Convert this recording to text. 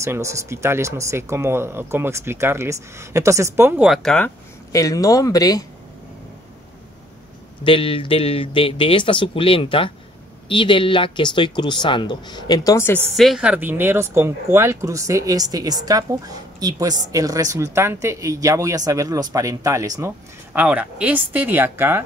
En los hospitales, no sé cómo explicarles. Entonces pongo acá el nombre de esta suculenta y de la que estoy cruzando. Entonces sé, jardineros, con cuál crucé este escapo y pues el resultante ya voy a saber los parentales, ¿no? Ahora, este de acá.